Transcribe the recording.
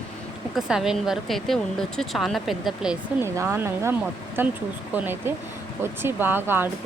ఒక 7 వరకు అయితే ఉండొచ్చు. చాలా పెద్ద ప్లేస్. నిదానంగా మొత్తం చూసుకొని అయితే వచ్చి బాగా ఆడుకు.